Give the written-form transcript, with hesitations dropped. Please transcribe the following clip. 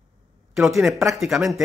que lo tiene prácticamente